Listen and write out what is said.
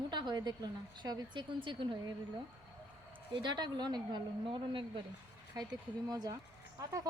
মোটা হয়ে দেখলো না, সবই চেকুন চেকুন হয়ে রইল। এই ডাটাগুলো অনেক ভালো, নরম একবারে, খাইতে খুবই মজা। পাতা।